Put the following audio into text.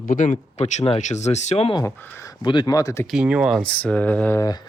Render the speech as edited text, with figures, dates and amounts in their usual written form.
Будинок, починаючи з сьомого, будуть мати такий нюанс.